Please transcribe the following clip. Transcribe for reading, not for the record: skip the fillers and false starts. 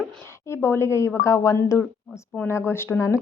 ಈ ಬೌಲಿಗೆ ಇವಾಗ 1 ಸ್ಪೂನ್ ಆಗುವಷ್ಟು ನಾನು.